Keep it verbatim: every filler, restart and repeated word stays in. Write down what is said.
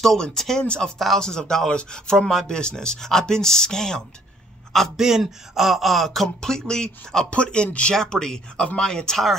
Stolen tens of thousands of dollars from my business. I've been scammed. I've been uh, uh, completely uh, put in jeopardy of my entire